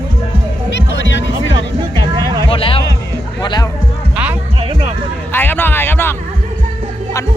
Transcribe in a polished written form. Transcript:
มีตัวเดียว เอาพี่น้องคือกันได้ หมดแล้ว หมดแล้วฮะ ไอ้กับน้อง ไอ้กับน้อง ไอ้กับน้อง อัน